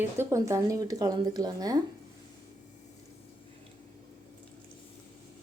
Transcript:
சேர்த்து கொஞ்சம் தண்ணி விட்டு கலந்துக்கலாங்க.